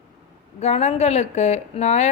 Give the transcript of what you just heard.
கணங்களுக்கு.